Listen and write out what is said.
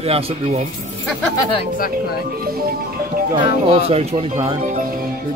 The house that we want. Exactly. Also £20.